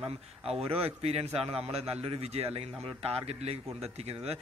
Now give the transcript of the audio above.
ആ ഓരോ എക്സ്പീരിയൻസ് ആണ് നമ്മളെ നല്ലൊരു വിജയം അല്ലെങ്കിൽ നമ്മൾ ടാർഗറ്റിലേക്ക് കൊണ്ടെത്തിക്കുന്നത്.